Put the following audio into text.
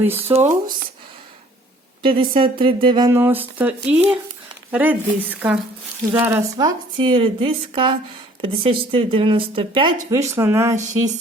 Соус 53,90 і редиска. Зараз в акції редиска 54,95, вийшла на 6.